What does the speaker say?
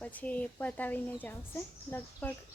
પછી પતાવીને જ આવશે લગભગ.